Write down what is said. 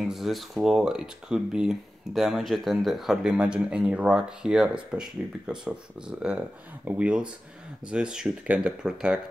This floor, it could be damaged, and hardly imagine any rug here, especially because of the wheels. This should kind of protect.